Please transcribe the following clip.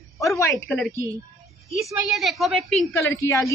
और white colour की। इसमें ये देखो भाई पिंक कलर की आ गई।